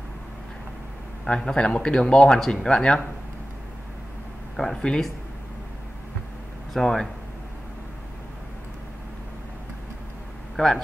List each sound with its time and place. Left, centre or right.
1.2 s speech: centre
4.9 s speech: left
6.7 s speech: centre
10.5 s a sound: centre